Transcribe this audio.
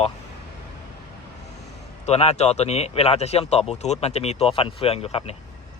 ตัวหน้าจอตัวนี้เวลาจะเชื่อมต่อบลูทูธมันจะมีตัวฟันเฟืองอยู่ครับเนี่ย